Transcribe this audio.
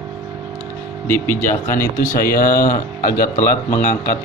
Di pijakan itu saya agak telat mengangkat.